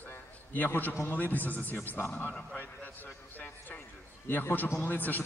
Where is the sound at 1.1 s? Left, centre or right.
Left.